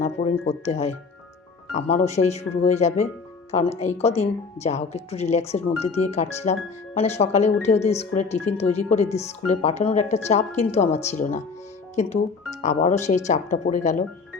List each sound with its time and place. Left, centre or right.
0.0 s speech: left
2.0 s speech: left